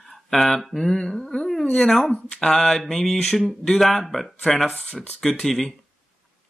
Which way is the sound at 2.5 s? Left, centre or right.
Centre.